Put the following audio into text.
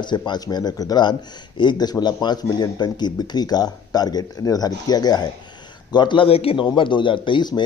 से 5 महीनों के दौरान 1.5 मिलियन टन की बिक्री का टारगेट निर्धारित किया गया है। गौरतलब है कि नवंबर 2023 में